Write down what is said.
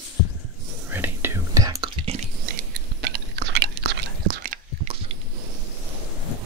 Ready to tackle anything. Relax, relax, relax, relax.